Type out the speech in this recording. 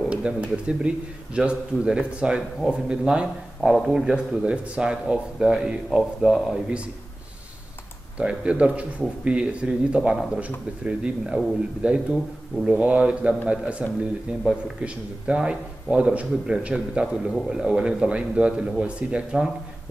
قدام ال vertebrae just to the left side، هو في ال midline على طول just to the left side of the IVC. طيب تقدر تشوفه في 3D، طبعا أقدر أشوف ب 3D من أول بدايته ولغاية لما اتقسم للاثنين bifurcations بتاعي، وأقدر أشوف ال branch ات بتاعته اللي هو الأولاني طالعين دلوقتي اللي هو ال celiac trunk.